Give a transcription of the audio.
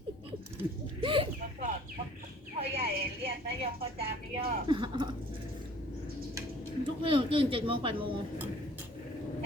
เมื่อก่อนพ่อใหญ่เรียกนะยอพ่อจาไม่ย่อ ทุกคืนตื่น7 โมง 8 โมง